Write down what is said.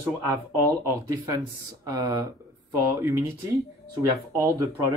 Also have all our defense for immunity. So we have all the products.